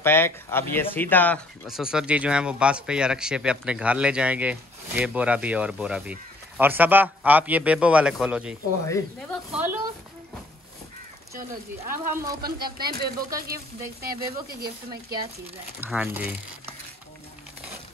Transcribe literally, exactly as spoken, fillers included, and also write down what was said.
Pack. अब ये सीधा ससुर जी जो है वो बस पे या रिक्शे पे अपने घर ले जाएंगे। ये बोरा भी और बोरा भी। और सबा आप ये बेबो वाले खोलो जी। बेबो खोलो। चलो जी, अब हम ओपन करते हैं बेबो का गिफ्ट, देखते हैं बेबो के गिफ्ट में क्या चीज़ है। हाँ जी।